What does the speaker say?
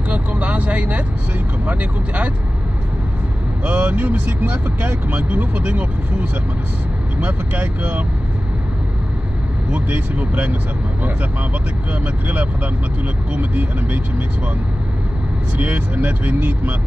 Komt aan, zei je net? Zeker, man. Wanneer komt die uit? Nieuwe muziek, ik moet even kijken, maar ik doe heel veel dingen op gevoel, zeg maar. Dus ik moet even kijken hoe ik deze wil brengen, zeg maar. Want zeg maar, wat ik met Drilla heb gedaan is natuurlijk comedy en een beetje een mix van serieus en net weer niet. Maar